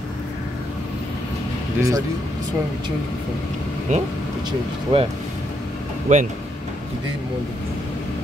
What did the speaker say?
This is This one we changed before. Hmm? We changed. Where? When? Today, Monday.